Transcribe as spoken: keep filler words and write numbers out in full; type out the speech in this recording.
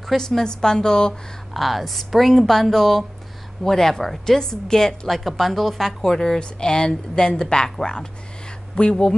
Christmas bundle, uh, spring bundle, whatever. Just get like a bundle of fat quarters and then the background. We will